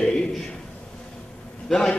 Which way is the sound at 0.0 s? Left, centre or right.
Centre.